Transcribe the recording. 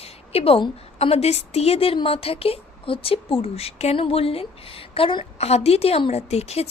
এবং আমাদের স্ত্রীদের মাথাকে হচ্ছে পুরুষ। কেন বললেন? কারণ আদিতে আমরা দেখেছি।